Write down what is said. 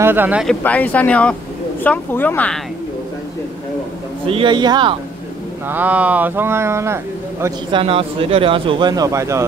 车长呢113年双埔又买，11月1号，然后双安呢273哦，16点25分头白走。